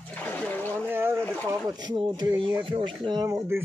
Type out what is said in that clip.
Ärade pappa snott.